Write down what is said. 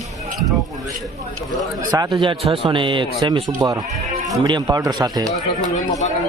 7601 semi super medium powder સાથે.